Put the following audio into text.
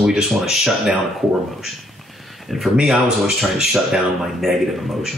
We just want to shut down a core emotion. And for me, I was always trying to shut down my negative emotion.